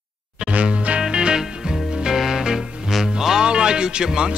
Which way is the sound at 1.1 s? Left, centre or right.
Right.